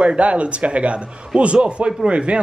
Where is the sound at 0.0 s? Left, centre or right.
Right.